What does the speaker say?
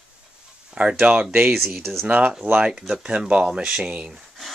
Our dog Daisy does not like the pinball machine.